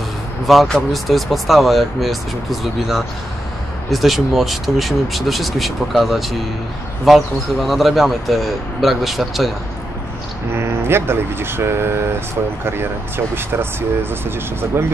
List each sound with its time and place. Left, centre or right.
0.7 s speech: centre
10.5 s speech: right
13.3 s speech: right